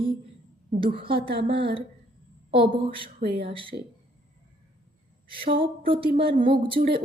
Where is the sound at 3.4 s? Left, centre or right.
Right.